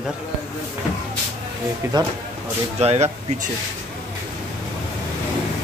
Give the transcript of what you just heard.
इधर, एक इधर और एक जाएगा पीछे।